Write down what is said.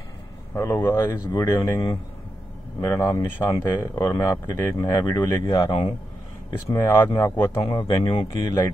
Hello guys, good evening. मेरा नाम निशांत है और मैं आपके लिए एक नया वीडियो लेके आ रहा हूँ। इसमें आज मैं आपको बताऊंगा वेन्यू की लाइट।